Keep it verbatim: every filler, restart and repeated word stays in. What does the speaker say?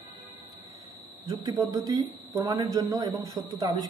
যুক্তি পদ্ধতি প্রমাণের জন্য এবং সত্যতা আবিষ্কার।